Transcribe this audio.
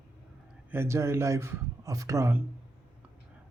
Enjoy life after all.